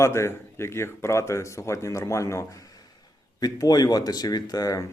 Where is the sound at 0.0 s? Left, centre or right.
Left.